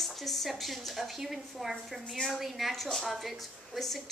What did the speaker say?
Deceptions of human form from merely natural objects with